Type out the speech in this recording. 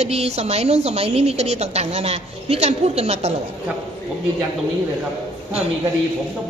ดีสมัยนู้นสมัยนี้มีคดีต่างๆนานามีการพูดกันมาตลอด ครับผมยืนยันตรงนี้เลยครับถ้ามีคดีผมต้อง